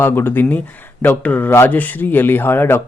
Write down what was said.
Gudadinni, doctor Rajashree Yalihal, ಡಾ.